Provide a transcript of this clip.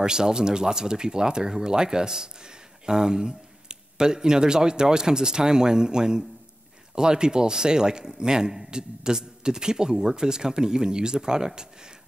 Ourselves, and there's lots of other people out there who are like us. But you know, there always comes this time when a lot of people say, like, man, did the people who work for this company even use the product?